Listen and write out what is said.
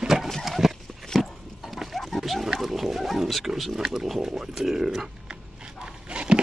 Goes in that little hole, and this goes in that little hole right there.